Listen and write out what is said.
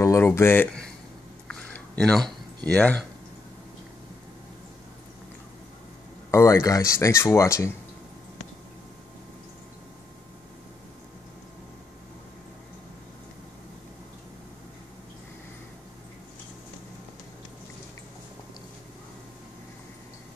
A little bit, you know, yeah. Alright guys, thanks for watching.